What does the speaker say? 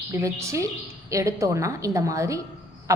இப்படி வச்சு எடுத்தோன்னா இந்த மாதிரி.